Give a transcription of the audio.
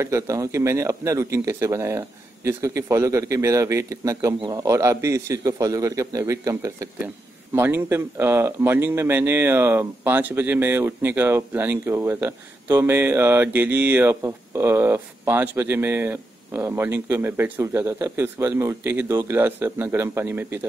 करता हूँ कि मैंने अपना रूटीन कैसे बनाया जिसको कि फॉलो करके मेरा वेट इतना कम हुआ, और आप भी इस चीज़ को फॉलो करके अपना वेट कम कर सकते हैं। मॉर्निंग में मैंने 5 बजे मैं उठने का प्लानिंग किया हुआ था, तो मैं डेली 5 बजे मैं मॉर्निंग को मैं बेड से उठ जाता था। फिर उसके बाद मैं उठते ही 2 गिलास अपना गर्म पानी में पीता।